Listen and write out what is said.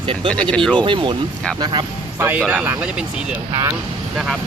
เสร็จปุ๊บมันจะมีรูปให้หมุน ครับ นะครับ ไฟด้านหลังก็จะเป็นสีเหลืองค้างนะครับ